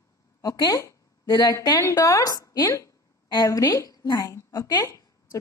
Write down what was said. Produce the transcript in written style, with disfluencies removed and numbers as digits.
Okay, there are 10 dots in every line. Okay, so